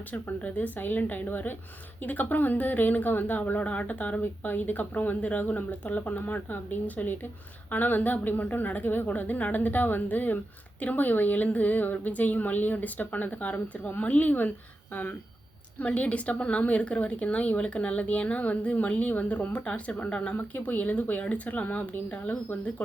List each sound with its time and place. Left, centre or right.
0.1 s speech: left
15.8 s a woman's voice: left
20.3 s speech: left